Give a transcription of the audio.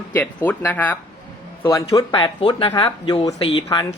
7 ฟุตนะครับ ส่วนชุด 8 ฟุตนะครับ อยู่